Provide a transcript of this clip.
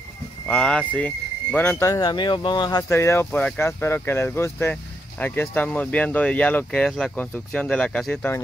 Ah, sí. Bueno, entonces amigos, vamos a dejar este video por acá. Espero que les guste. Aquí estamos viendo ya lo que es la construcción de la casita.